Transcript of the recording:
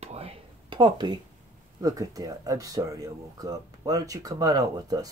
Boy, puppy, look at that. I'm sorry I woke up. Why don't you come on out with us,